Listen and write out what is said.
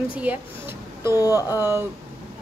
सी है। तो।